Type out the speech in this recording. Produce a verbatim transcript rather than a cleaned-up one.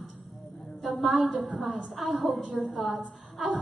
The mind of Christ. I hold your thoughts. I